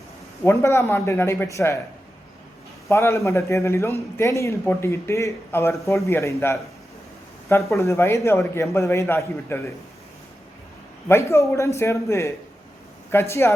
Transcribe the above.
9ஆம் ஆண்டு நடைபெற்ற பாராளுமன்ற தேர்தலிலும் தேனியில் போட்டியிட்டு அவர் தோல்வியடைந்தார். தற்பொழுது வயது அவருக்கு 80 வயது ஆகிவிட்டது. வைகோவுடன் சேர்ந்து கட்சி.